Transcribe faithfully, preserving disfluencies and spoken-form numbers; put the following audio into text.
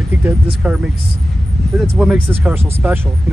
I think that this car makes, that's what makes this car so special. You know,